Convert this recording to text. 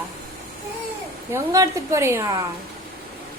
எங்க எடுத்துட்டு போறீங்க?